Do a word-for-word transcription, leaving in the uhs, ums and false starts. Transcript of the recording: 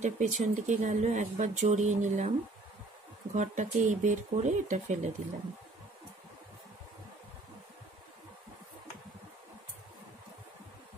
এটা পেছন দিকে গেল, একবার জড়িয়ে নিলাম ঘরটাকে, এই বের করে এটা ফেলে দিলাম।